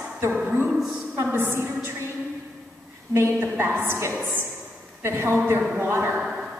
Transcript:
The roots from the cedar tree made the baskets that held their water.